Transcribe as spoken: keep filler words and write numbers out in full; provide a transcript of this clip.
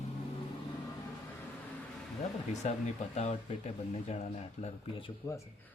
બરાબર? હિસાબની પતાવટ પેટે બંને જણાને આટલા રૂપિયા ચૂકવાશે.